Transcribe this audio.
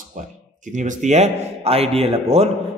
Square. कितनी बचती है? I dl upon.